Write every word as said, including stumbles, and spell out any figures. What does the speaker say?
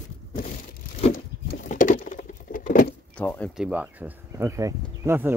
It's all empty boxes. Okay, nothing.